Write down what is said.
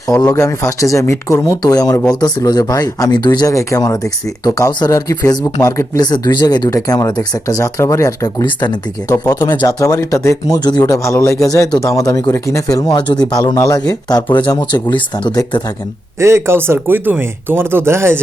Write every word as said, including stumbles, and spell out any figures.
ওর লগে আমি ফার্স্টে যাই মিট করবো। তো ওই আমার বলতেছিল যে ভাই, আমি দুই জায়গায় ক্যামেরা দেখছি। তো কাউসার আর কি ফেসবুক মার্কেট প্লেসে দুই জায়গায় দুইটা ক্যামেরা দেখছে, একটা যাত্রাবাড়ি আর একটা গুলিস্তানের দিকে। তো প্রথমে যাত্রাবাড়িটা দেখবো, যদি ওটা ভালো লেগে যায় তো দামাদামি করে কিনে ফেলবো, আর যদি ভালো না লাগে তারপরে যাবো হচ্ছে গুলিস্তান। তো দেখতে থাকেন। এ কাউসার, কই তুমি? তোমার তো দেখাই।